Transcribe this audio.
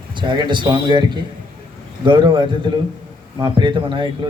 చాగంటి స్వామి గారికి, గౌరవ అతిథులు మా ప్రియతమ నాయకులు.